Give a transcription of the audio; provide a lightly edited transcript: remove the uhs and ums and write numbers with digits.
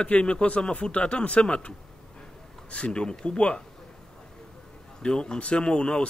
Yake imekosa mafuta, atamsema tu, si ndio mkubwa? Ndio msemo unao.